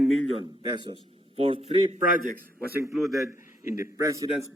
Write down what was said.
Million pesos for three projects was included in the President's